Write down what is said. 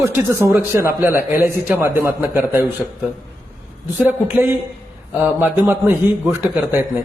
गोष्टीचं संरक्षण आपल्याला LICच्या माध्यमातून करता येऊ शकतं. दुसऱ्या कुठल्याही माध्यमातून ही गोष्ट करता येत नाही.